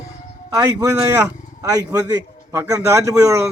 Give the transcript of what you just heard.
ఆగిపోయిందయ్యా, ఆగిపోతే పక్కన దాటిపోయేవాళ్ళు.